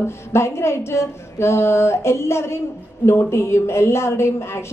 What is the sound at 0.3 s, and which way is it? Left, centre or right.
A woman's voice, left.